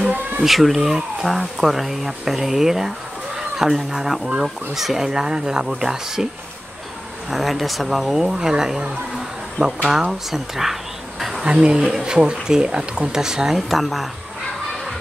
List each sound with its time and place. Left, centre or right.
0.0 s a sound: right
0.4 s speech: centre
7.2 s speech: centre
10.3 s insect: centre
11.4 s speech: centre
13.7 s speech: centre